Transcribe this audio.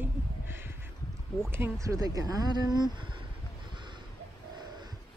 Walking through the garden.